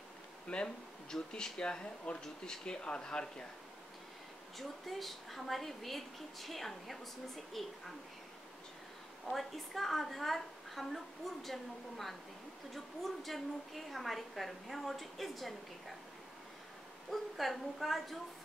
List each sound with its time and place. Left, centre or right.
0.5 s speech: left
4.6 s a woman's voice: centre
9.2 s a woman's voice: centre
17.1 s a woman's voice: centre